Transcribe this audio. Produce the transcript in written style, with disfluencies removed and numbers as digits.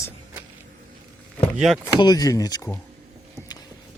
Як в холодильничку.